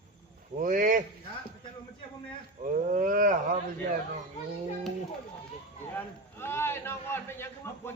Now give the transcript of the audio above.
โอ้ย ครับอาจารย์มาเชียร์ผมเนี่ย เออเขาไปเที่ยวน้องอยู่ เอ้ยน้องอ่อนเป็นหยังคือมากวน